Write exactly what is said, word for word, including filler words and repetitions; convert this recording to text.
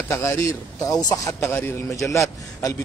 تقارير أو صحة تقارير المجلات اللي.